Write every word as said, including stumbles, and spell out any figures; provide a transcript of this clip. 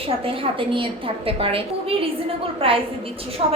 সাথে হাতে নিয়ে থাকতে পারে। খুবই রিজনেবল প্রাইসে দিচ্ছি সবাই।